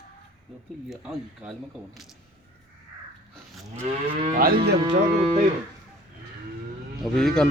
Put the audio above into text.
ആ കാലുമൊക്കെ വന്നു. കാലില്ല, കുട്ടികളൊക്കെ വിട്ടേ. അപ്പോൾ ഈ.